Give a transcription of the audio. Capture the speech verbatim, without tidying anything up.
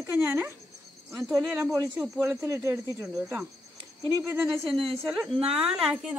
ഒക്കെ ഞാൻ തൊലിയെല്ലാം പൊളിച്ച് ഉപ്പുവെള്ളത്തിലിട്ട് എടുത്തിട്ടുണ്ട് കേട്ടോ. ഇനിയിപ്പോൾ ഇതെന്നു വെച്ചെന്ന് വെച്ചാൽ നാലാക്കി.